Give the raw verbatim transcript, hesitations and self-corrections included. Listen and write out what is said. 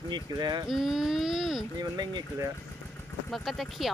หงิกเลยฮะ อืม นี่มันไม่หงิกเลยอะ มันก็จะเขียว